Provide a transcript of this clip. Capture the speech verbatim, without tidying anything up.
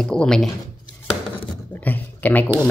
Cũ của mình này. Đây, cái máy cũ của mình.